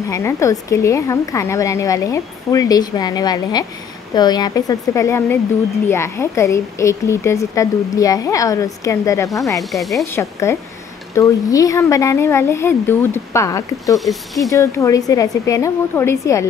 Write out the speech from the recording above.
है ना, तो उसके लिए हम खाना बनाने वाले हैं, फुल डिश बनाने वाले हैं। तो यहाँ पे सबसे पहले हमने दूध लिया है, करीब 1 लीटर जितना दूध लिया है और उसके अंदर अब हम ऐड कर रहे हैं शक्कर। तो ये हम बनाने वाले हैं दूध पाक। तो इसकी जो थोड़ी सी रेसिपी है ना वो थोड़ी सी अलग।